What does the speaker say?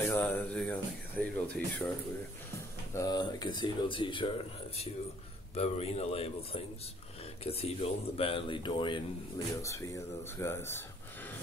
I got a Cathedral t-shirt. A Cathedral t-shirt, a few Beverina label things. Cathedral, the Badly Dorian, Leo Sphere, those guys.